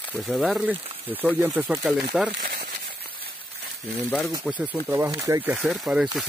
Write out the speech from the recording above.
Pues a darle, el sol ya empezó a calentar. Sin embargo, pues es un trabajo que hay que hacer, para eso se